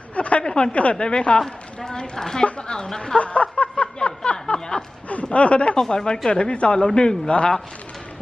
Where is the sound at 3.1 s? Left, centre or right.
Left.